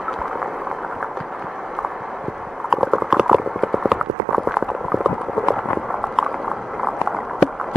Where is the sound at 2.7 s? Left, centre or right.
Centre.